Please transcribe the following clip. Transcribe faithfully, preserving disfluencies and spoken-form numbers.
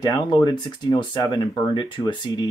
Downloaded sixteen oh seven and burned it to a C D.